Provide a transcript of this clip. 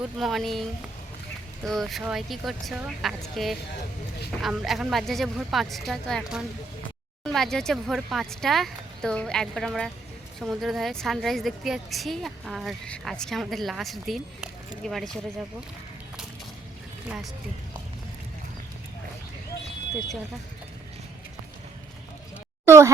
Good morning. তো সবাই কি করছো? আজকে আমরা এখন বাজে হচ্ছে ভোর 5টা। তো এখন বাজে হচ্ছে ভোর 5টা। তো একবার আমরা সমুদ্র ধারে সানরাইজ দেখতে যাচ্ছি। আর আজকে আমাদের লাস্ট দিন, আজকে বাড়ি চলে যাব, লাস্ট দিন। তো চলো। তো।